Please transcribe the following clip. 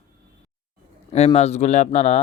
এই মাছগুলি আপনারা।